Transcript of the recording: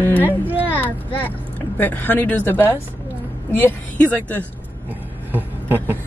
But Honeydew's the best? Yeah. Yeah, he's like this.